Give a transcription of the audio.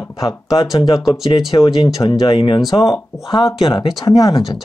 바깥 전자껍질에 채워진 전자이면서 화학결합에 참여하는 전자.